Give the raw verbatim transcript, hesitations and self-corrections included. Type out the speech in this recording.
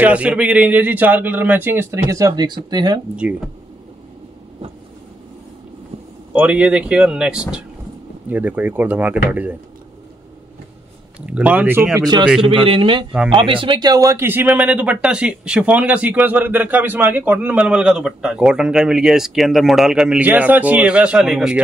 पचासी रुपए की रेंज है जी, चार कलर मैचिंग इस तरीके से आप देख सकते हैं जी। और ये देखिएगा नेक्स्ट, ये देखो एक और धमाकेदार डिजाइन, पांच सौ पिचासी रुपए की रेंज में। अब इसमें क्या हुआ, किसी में मैंने दुपट्टा शिफॉन का सीक्वेंस वर्क दे रखा, अब इसमें आगे कॉटन मलमल का दुपट्टा, कॉटन का मिल गया, इसके अंदर मोडाल का मिल गया, जैसा चाहिए वैसा लेगा।